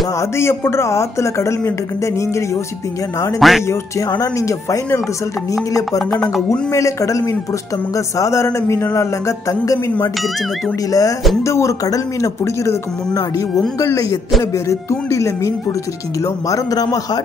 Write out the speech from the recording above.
அது எப்படி ஆற்றுல கடல் மீன் இருக்குன்னு நீங்களே யோசிப்பீங்க. நானுமே யோசிச்சேன். ஆனால் நீங்கள் ஃபைனல் ரிசல்ட் நீங்களே பாருங்க. நாங்கள் உண்மையிலே கடல் மீன் பிடிச்சிட்டோமுங்க. சாதாரண மீனெல்லாம் இல்லைங்க, தங்க மீன் மாட்டிக்கிருச்சுங்க தூண்டில. இந்த ஒரு கடல் மீனை பிடிக்கிறதுக்கு முன்னாடி உங்களில் எத்தனை பேர் தூண்டில மீன் பிடிச்சிருக்கீங்களோ மறந்துடாம ஹார்ட்.